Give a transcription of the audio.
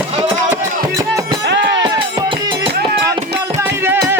দেখিলে প্রাণে মরি, অন্তর যাই রে।